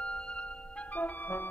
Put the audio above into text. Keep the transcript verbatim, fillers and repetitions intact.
(no speech)